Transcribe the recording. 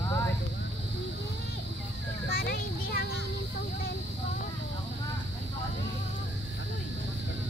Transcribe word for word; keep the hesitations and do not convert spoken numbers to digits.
Hindi. Para hindi hanginin tong tent ko.